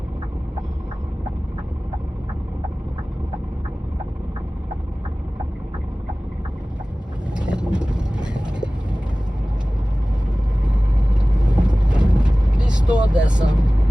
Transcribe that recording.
Місто Одеса.